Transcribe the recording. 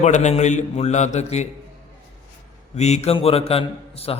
പഠനങ്ങളിൽ മുള്ളാത്തക്ക് വീക്കം കുറക്കാൻ.